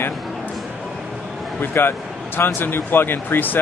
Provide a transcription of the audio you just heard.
We've got tons of new plugin presets.